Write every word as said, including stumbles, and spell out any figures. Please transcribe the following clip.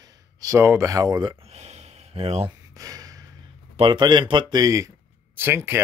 So the hell with it, you know. But if I didn't put the sink cap